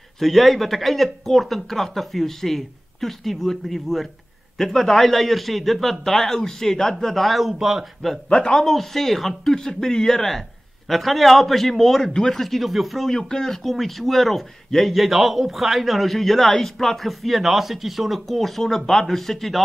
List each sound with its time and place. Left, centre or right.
0.2 s speech: centre
8.3 s speech: left
8.5 s speech: centre
12.1 s speech: centre
12.4 s speech: centre